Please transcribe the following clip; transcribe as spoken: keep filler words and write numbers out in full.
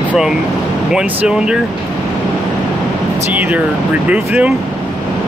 From one cylinder to either remove them.